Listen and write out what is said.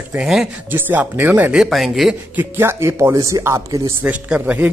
सकते हैं, जिससे आप निर्णय ले पाएंगे कि क्या ये पॉलिसी आपके लिए श्रेष्ठ कर रहेगी।